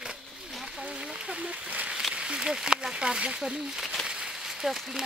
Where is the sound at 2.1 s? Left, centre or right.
Centre.